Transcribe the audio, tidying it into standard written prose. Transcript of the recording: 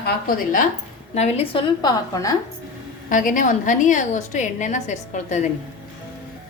ಹಾಕೋದಿಲ್ಲ, ನಾವಿಲ್ಲಿ ಸ್ವಲ್ಪ ಹಾಕೋಣ. ಹಾಗೆಯೇ ಒಂದು ಹನಿ ಆಗುವಷ್ಟು ಎಣ್ಣೆನ ಸೇರಿಸ್ಕೊಳ್ತಾ ಇದ್ದೀನಿ.